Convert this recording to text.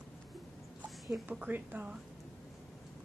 Hypocrite dog.